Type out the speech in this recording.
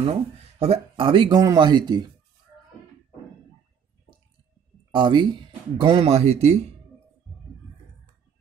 હવે આવી ગૌણ માહિતી.